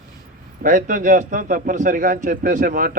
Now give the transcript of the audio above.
ప్రయత్నం చేస్తాం తప్పనిసరిగా అని చెప్పేసే మాట.